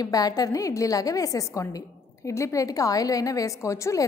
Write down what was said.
ఈ బ్యాటర్ని ఇడ్లీలాగా వేసేసుకోండి. ఇడ్లీ ప్లేట్కి ఆయిల్ అయినా వేసుకోవచ్చు, లేదా.